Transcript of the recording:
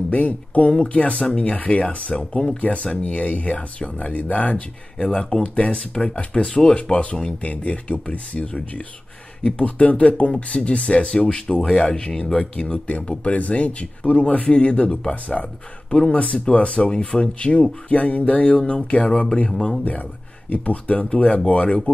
Bem como que essa minha reação, como que essa minha irracionalidade, ela acontece para que as pessoas possam entender que eu preciso disso. E, portanto, é como que se dissesse: eu estou reagindo aqui no tempo presente por uma ferida do passado, por uma situação infantil que ainda eu não quero abrir mão dela. E, portanto, agora eu